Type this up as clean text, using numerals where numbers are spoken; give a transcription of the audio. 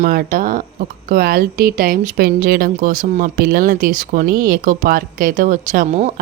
మాట ఒక quality time spend చేయడం కోసం మా పిల్లల్ని తీసుకొని ఎకో పార్క్ అయితే వచ్చాము.